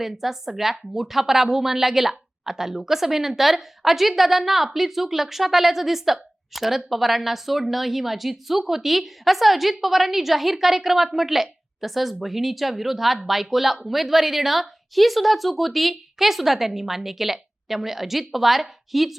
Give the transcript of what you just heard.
यांचा सगळ्यात मोठा पराभव मानला गेला. आता लोकसभेनंतर अजितदादांना आपली चूक लक्षात आल्याचं दिसतं. शरद पवारांना सोडणं ही माझी चूक होती असं अजित पवारांनी जाहीर कार्यक्रमात म्हटलंय. तसंच बहिणीच्या विरोधात बायकोला उमेदवारी देणं ही सुद्धा चूक होती हे सुद्धा त्यांनी मान्य केलंय. त्यामुळे अजित पवार ही